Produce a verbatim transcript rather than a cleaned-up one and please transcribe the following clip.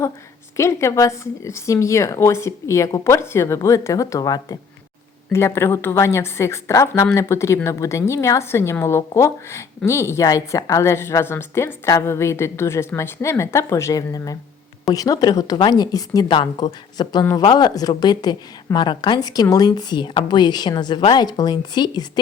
Скільки у вас в сім'ї осіб і яку порцію ви будете готувати. Для приготування всіх страв нам не потрібно буде ні м'ясо, ні молоко, ні яйця, але ж разом з тим страви вийдуть дуже смачними та поживними. Почну приготування із сніданку. Запланувала зробити марокканські млинці, або їх ще називають млинці із